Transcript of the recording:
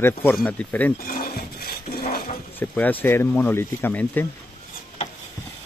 Tres formas diferentes. Se puede hacer monolíticamente.